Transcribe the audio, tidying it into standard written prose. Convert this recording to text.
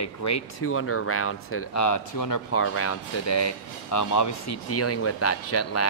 A great 2 under par round today. Obviously dealing with that jet lag.